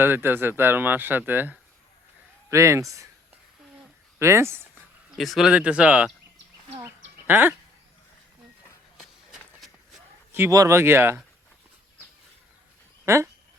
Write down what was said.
যাইতেছে তার মার সাথে। প্রিন্স, প্রিন্স, স্কুলে যাইতেছ? হ্যাঁ, কি পড়বা গিয়া? হ্যাঁ।